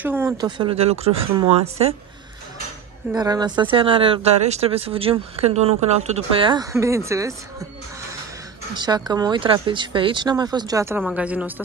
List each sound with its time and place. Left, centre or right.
0.0 s speech: centre
3.1 s speech: centre
8.7 s speech: centre